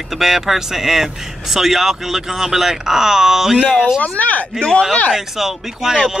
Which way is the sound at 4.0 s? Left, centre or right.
Left.